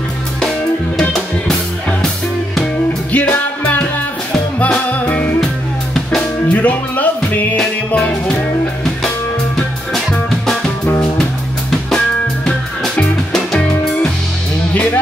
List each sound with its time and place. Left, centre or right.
0.4 s music: centre
3.1 s music: left
6.5 s music: left
7.5 s music: centre
10.4 s music: centre
12.4 s music: centre